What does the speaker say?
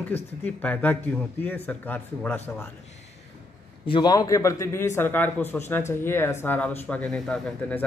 की स्थिति पैदा क्यों होती है, सरकार से बड़ा सवाल है। युवाओं के प्रति भी सरकार को सोचना चाहिए, ऐसा रालोसपा के नेता कहते नजर।